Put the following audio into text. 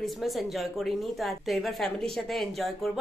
Christmas enjoy করিনি, তো এবার ফ্যামিলির সাথে এনজয় করবো।